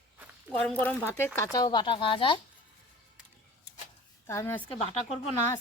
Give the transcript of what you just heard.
গরম গরম ভাতে কাঁচাও বাটা খাওয়া যায়। তা আমি আজকে বাটা করব না।